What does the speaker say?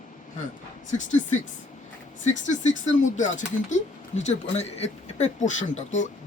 হ্যাঁ, 66, 66-এর মধ্যে আছে কিন্তু নিচের মানে পেট পোর্শনটা। তো।